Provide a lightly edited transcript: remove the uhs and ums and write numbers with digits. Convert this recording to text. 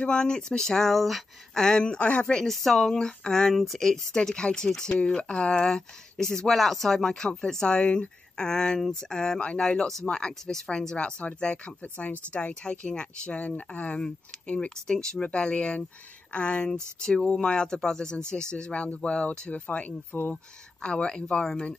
Everyone, it's Michelle. I have written a song and it's dedicated to, this is well outside my comfort zone, and I know lots of my activist friends are outside of their comfort zones today, taking action in Extinction Rebellion, and to all my other brothers and sisters around the world who are fighting for our environment.